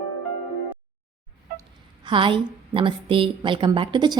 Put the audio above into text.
Hi, ನಮಸ್ತೆ, welcome back to the.